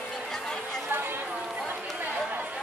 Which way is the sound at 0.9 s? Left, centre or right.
Right.